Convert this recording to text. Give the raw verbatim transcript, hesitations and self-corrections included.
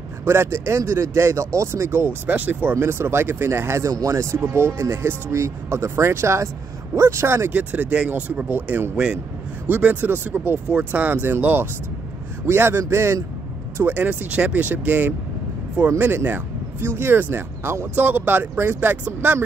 But at the end of the day, the ultimate goal, especially for a Minnesota Viking fan that hasn't won a Super Bowl in the history of the franchise, we're trying to get to the dang on Super Bowl and win. We've been to the Super Bowl four times and lost. We haven't been to an N F C Championship game for a minute now, a few years now. I don't want to talk about it. It brings back some memories.